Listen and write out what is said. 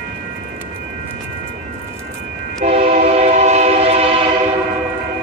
(no speech)